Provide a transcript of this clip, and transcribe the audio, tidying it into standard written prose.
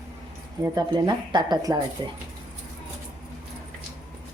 हे आता आपल्याला ताटात लावायचं आहे.